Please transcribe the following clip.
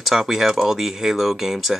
Top we have all the Halo games that